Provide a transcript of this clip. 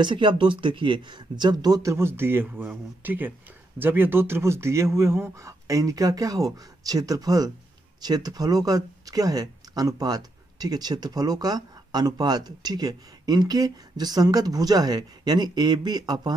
जैसे कि आप दोस्त देखिए, जब दो त्रिभुज दिए हुए हों, ठीक है, जब ये दो त्रिभुज दिए हुए हों, इनका क्या हो, क्षेत्रफल, क्षेत्रफलों का क्या है, अनुपात, ठीक है, क्षेत्रफलों का अनुपात, ठीक है, इनके जो संगत भुजा है यानी AB